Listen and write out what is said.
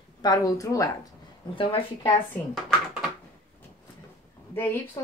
Para o outro lado. Então, vai ficar assim. Dy.